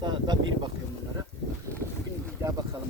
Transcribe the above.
Haftada bir bakıyorum bunlara. Bugün bir daha bakalım.